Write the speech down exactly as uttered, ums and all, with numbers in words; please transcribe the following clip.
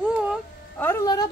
Bu arılara.